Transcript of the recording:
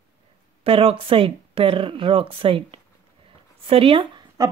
Peroxide, peroxide. சரியா?